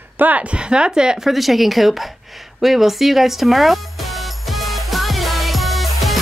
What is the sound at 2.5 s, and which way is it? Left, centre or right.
Music, centre.